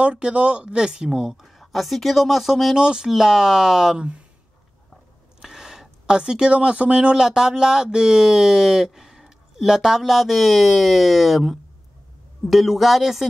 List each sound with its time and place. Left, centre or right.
0.0 s speech: right; by 1.4 s centre
1.4 s speech: centre
2.8 s speech: right
3.1 s speech: centre
5.4 s speech: centre
10.1 s speech: centre